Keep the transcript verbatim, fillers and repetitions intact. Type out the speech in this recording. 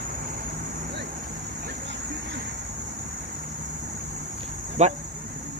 Ba-